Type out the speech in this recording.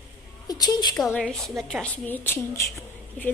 It changed colors, but trust me, it changed. If you